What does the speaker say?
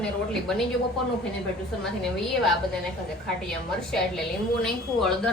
રોટલી બની ગયું બપોરનું. ફેનિલભાઈ ટ્યુશનમાંથી ને વહી આવ્યા. આ બધા નાખ્યા છે ખાટિયા મરચાં, એટલે લીંબુ નાખ્યું, હળદર.